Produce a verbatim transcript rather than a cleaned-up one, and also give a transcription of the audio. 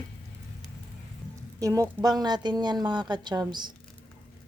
Imukbang natin yan, mga kachabs.